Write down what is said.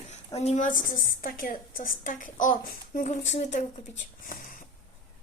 Animacja to jest takie, o, mógłbym sobie tego kupić.